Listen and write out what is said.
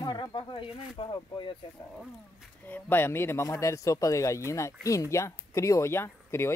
Vaya, miren, vamos a tener sopa de gallina india, criolla.